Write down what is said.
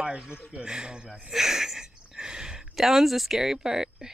Looks good. I'm going back. Down's the scary part.